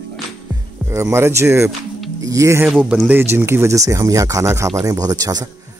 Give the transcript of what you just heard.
महाराज ये हैं वो बंदे जिनकी वजह से हम यहाँ खाना खा पा रहे हैं बहुत अच्छा सा।